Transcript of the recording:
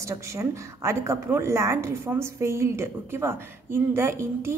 Construction. அதுக்கப்புறம் land reforms failed, ஓகேவா? இந்த இன்டீரியர்.